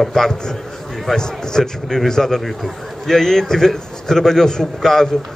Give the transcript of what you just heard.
Parte e vai ser disponibilizada no YouTube. E aí trabalhou-se um bocado.